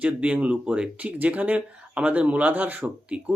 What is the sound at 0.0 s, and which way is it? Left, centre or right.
Speech, right.